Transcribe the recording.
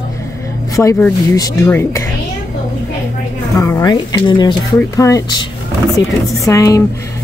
Flavored juice drink. All right, and then there's a fruit punch. Let's see if it's the same.